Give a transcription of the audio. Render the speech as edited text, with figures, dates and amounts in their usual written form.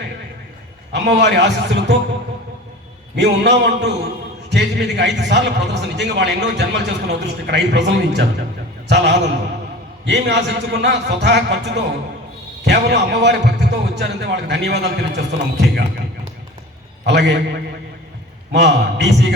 అమ్మవారి ఆశీస్సులతో మేము ఉన్నామంటూ స్టేజ్ మీదకి 5 సార్లు ప్రదర్శన. నిజంగా వాళ్ళు ఎన్నో జన్మలు చేసుకున్న అదృష్టం, ఇక్కడ 5 ప్రదర్శనలు ఇచ్చారు. చాలా ఆనందం. ఏమి ఆశించుకున్నా స్వతహా ఖర్చుతో కేవలం అమ్మవారి భక్తితో వచ్చారంటే వాళ్ళకి ధన్యవాదాలు తెలియజేస్తున్నాం ముఖ్యంగా. అలాగే మా డీసీ.